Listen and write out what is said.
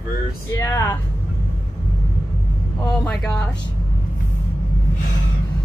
Reverse. Yeah. Oh my gosh.